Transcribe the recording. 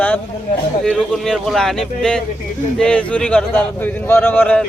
এই রুকুন মিয়ার বলে হানিফ দে চুরি করে, তার 2 দিন পরে পরে।